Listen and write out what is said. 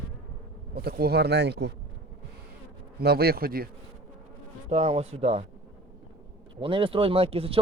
Отаку гарненьку. На виході. І ставимо сюди. Вони вистроють маленький.